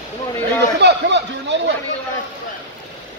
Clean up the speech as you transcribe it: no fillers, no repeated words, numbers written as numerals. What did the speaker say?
Come on, Eli. There you go. Come up, come up, Jordan, all the way. Come on, Eli.